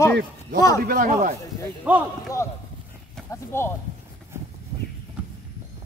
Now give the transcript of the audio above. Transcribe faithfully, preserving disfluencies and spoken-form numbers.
Deep, যত ডিপে রাখা যায়। বল।